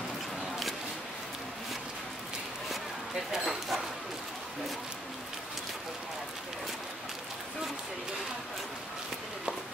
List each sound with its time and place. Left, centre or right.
3.3 s speech: centre